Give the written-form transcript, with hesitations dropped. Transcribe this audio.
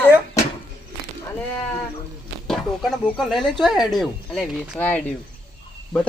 અલે. ટોકન બોકન લઈ લઈ ચો હેડે એવું? અલે, વેચવા હેડ્યું.